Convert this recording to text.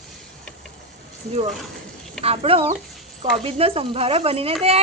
જુઓ, આપણો કોબીજનો સંભારો બનીને તૈયાર.